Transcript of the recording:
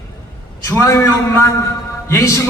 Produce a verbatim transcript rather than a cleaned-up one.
중앙위원만 예심.